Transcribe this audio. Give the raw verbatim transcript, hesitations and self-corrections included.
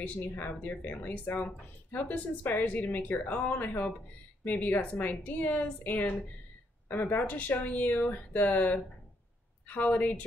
You have with your family. So I hope this inspires you to make your own. I hope maybe you got some ideas, and I'm about to show you the holiday